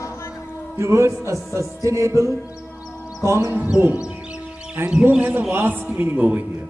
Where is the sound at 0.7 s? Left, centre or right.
Right.